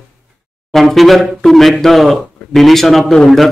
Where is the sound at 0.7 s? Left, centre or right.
Centre.